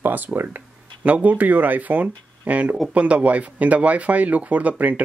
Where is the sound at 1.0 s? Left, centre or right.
Right.